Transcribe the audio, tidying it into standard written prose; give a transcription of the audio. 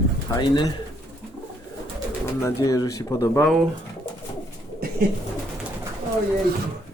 Fajny. Mam nadzieję, że się podobało. Ojejku.